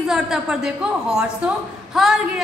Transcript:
और पर देखो हॉर्स तो हार गया।